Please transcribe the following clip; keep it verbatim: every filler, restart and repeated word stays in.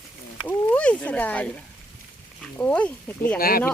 อุ้ยเสียดาย โอ้ยอยากเลี้ยงเลยเนาะ